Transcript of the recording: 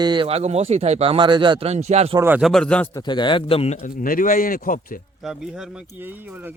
વાગો ઓછી થાય, પણ અમારે જો આ ત્રણ ચાર છોડવા જબરજસ્ત થઈ ગયા એકદમ, નરવાઈ એની ખોપ છે. બિહારમાં કી ઈ ઓલા.